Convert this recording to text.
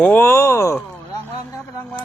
รางวัลครับรางวัล